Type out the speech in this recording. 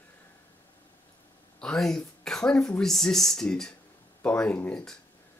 I've kind of resisted buying it.